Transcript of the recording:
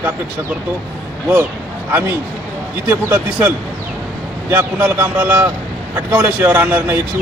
अपेक्षा करतो व आम्ही जिथे कुठं दिसल त्या कुणाल कामराला अटकावल्याशिवाय राहणार नाही. एक.